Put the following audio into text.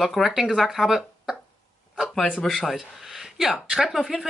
Correcting gesagt habe, weißt du Bescheid. Ja, schreibt mir auf jeden Fall